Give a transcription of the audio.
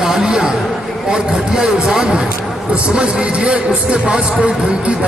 गालियां और घटिया इल्जाम है तो समझ लीजिए उसके पास कोई ढंग की।